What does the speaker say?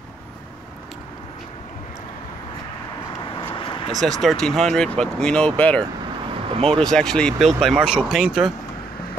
It says 1300, but we know better. The motor is actually built by Marshall Painter.